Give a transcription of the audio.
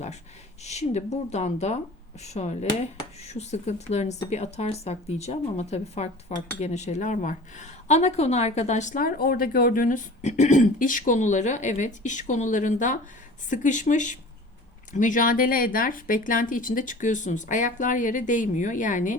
Şimdi buradan da şöyle şu sıkıntılarınızı bir atarsak diyeceğim ama tabii farklı farklı gene şeyler var. Ana konu arkadaşlar, orada gördüğünüz iş konuları. Evet, iş konularında sıkışmış, mücadele eder, beklenti içinde çıkıyorsunuz. Ayaklar yere değmiyor. Yani.